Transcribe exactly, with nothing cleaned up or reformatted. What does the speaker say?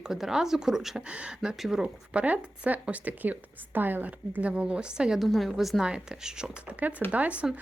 Одразу, коротше, на півроку вперед. Це ось такий от стайлер для волосся. Я думаю, ви знаєте, що це таке. Це Dyson.